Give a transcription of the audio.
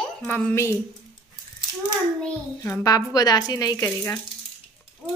Mummy. Mummy. हाँ, बाबू बदासी नहीं करेगा।